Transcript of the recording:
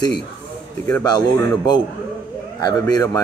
Thinking about loading a boat. I haven't made up my